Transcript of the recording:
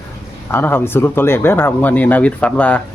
เอานะครับ สรุปตัวเลขเด้อนะครับ งวดนี้นาวิทย์ฝันว่า